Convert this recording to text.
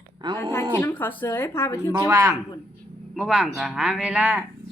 เอา ถ่ายคลิปนำเขาเสยพาไปเที่ยว บ่ว่าง เชียงของพุ่น บ่ว่างก็หาเวลา